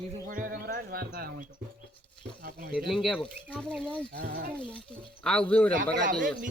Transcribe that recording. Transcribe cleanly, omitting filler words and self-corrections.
એટલી કે આ ઊભી હું રમ બગાતી.